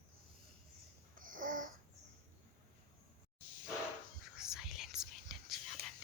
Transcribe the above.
Silence maintain చేయాలండి.